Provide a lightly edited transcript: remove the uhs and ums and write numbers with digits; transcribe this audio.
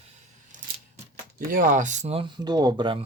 Ясно, добре.